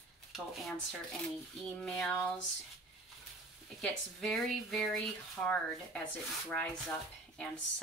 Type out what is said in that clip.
Go answer any emails. It gets very, very hard as it dries up and